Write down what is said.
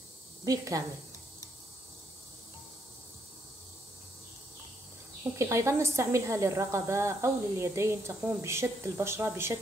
بالكامل. ممكن أيضا نستعملها للرقبة أو لليدين، تقوم بشد البشرة بشكل.